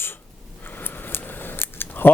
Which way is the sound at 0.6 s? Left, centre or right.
Left.